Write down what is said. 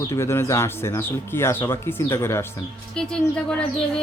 প্রতিবেদনে যে আসছেন, আসলে কি আশা বা কি চিন্তা করে আসছেন? কি চিন্তা করে যে।